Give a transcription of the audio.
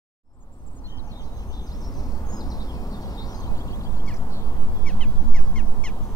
(no speech)